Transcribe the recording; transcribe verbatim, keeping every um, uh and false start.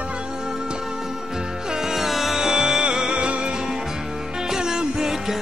Can I break?